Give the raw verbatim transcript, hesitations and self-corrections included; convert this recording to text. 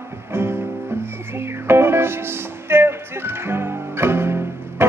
She's still too young.